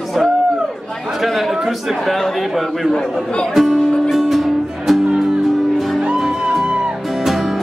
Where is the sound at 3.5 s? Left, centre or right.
Centre.